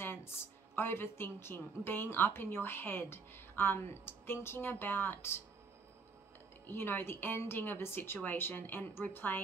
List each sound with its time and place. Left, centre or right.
0.0 s a sound: left
0.7 s a woman's voice: left
6.6 s a woman's voice: left